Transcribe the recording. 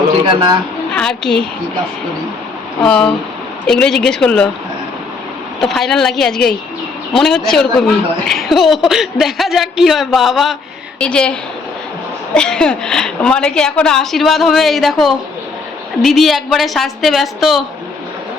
ঠিকানা। আর কি? কি কাজ করি। ও, এগুলোই জিজ্ঞেস করলো। তো ফাইনাল নাকি আজকেই? মনে হচ্ছে ওরকমই। ও, দেখা যাক কি হয়। বাবা, এই যে মানে কি এখন আশীর্বাদ হবে। এই দেখো দিদি একবারে সাজতে ব্যস্ত।